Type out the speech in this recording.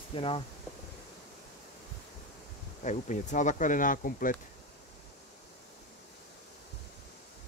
Stěna. Ta je úplně celá zakladená komplet.